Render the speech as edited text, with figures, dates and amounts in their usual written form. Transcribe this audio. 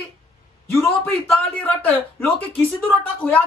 යුරෝපේ ඉතාලිය රට ලෝකෙ කිසිදු රටක් හොයා.